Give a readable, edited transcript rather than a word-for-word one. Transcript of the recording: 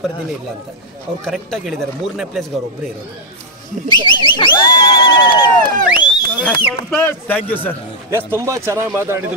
ಸ್ಪರ್ಧೆನೇ ಇಲ್ಲ ಅಂತ ಅವ್ರು ಕರೆಕ್ಟಾಗಿ ಹೇಳಿದ್ದಾರೆ. ಮೂರನೇ ಪ್ಲೇಸ್ಗೆ ಅವರೊಬ್ಬರೇ ಇರೋದು. Thank you sir. S, ತುಂಬಾ ಚೆನ್ನಾಗಿ ಮಾತಾಡಿದ್ರು.